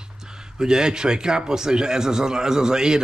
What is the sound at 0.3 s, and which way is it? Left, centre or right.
A man's voice, centre.